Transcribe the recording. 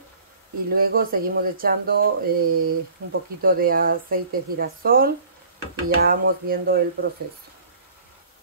Y luego seguimos echando un poquito de aceite de girasol y ya vamos viendo el proceso.